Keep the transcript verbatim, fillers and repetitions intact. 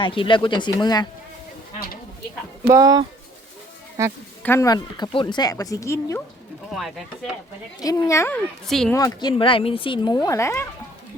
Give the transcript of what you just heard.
ถ่ายคลิปแล้วกูจังสิเมื่อ อ้าวมึงกี่ค่ะ บ่ หากคันว่าข้าวปุ้นแซ่บก็สิกินอยู่ โอ้ยก็แซ่บไปได้ กินหยังซีนงัวก็กินบ่ได้มีซีนหมูอะแหล้ว